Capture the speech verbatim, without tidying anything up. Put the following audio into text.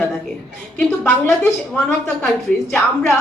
থাকে। কিন্তু Bangladesh one of the countries যে আমরা।